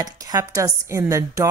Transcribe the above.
Kept us in the dark.